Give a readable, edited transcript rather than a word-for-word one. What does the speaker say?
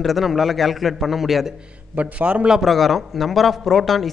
நம்மளால் கால்குலேட் பண்ண முடியாது. பட் ஃபார்முலா பிரகாரம் number of proton.